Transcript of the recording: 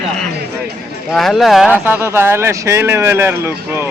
তাহলে আচ্ছা, তো তাহলে সেই লেভেলের লোক গো।